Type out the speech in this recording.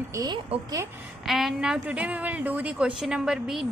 A. Okay, and now today we will do the question number B.